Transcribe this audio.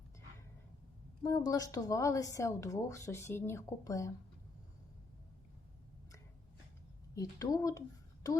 Ми облаштувалися у двох сусідніх купе. І тут.